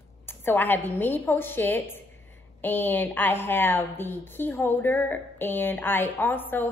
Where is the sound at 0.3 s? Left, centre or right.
Centre.